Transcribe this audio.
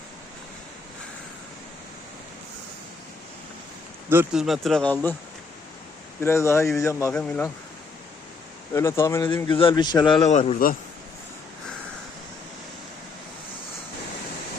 400 metre kaldı. Biraz daha gideceğim bakayım ilan. Öyle tahmin edeyim, güzel bir şelale var burada.